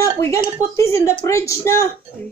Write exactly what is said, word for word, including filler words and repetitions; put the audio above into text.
We're gonna put this in the fridge na.